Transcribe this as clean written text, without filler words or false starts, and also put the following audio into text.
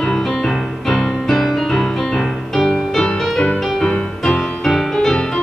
(no speech)